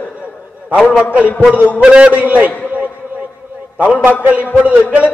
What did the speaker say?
தமிழ் மக்கள் இப்பொழுது உங்களோடு இல்லை. தமிழ் மக்கள் இப்பொழுது எங்களுக்கு.